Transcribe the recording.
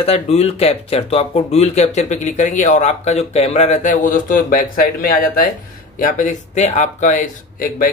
रहता है dual capture, तो आपको डुअल कैप्चर पे क्लिक करेंगे और आपका जो कैमरा रहता है वो दोस्तों बैक साइड में आ जाता है। यहाँ पे देख सकते हैं आपका एक बैक।